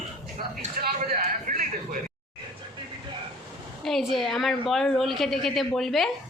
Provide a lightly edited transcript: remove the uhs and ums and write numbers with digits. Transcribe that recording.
এই যে আমার বড় রোল খেতে খেতে বলবে।